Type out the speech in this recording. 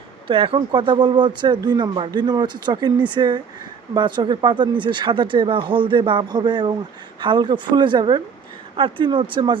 তো এখন কথা বলবো হচ্ছে 2 নম্বর। 2 নম্বর হচ্ছে চোখের নিচে বা চোখের পাতার নিচে সাদাটে বা হলদে ভাব হবে এবং হালকা ফুলে যাবে। আর 3 হচ্ছে মাঝে।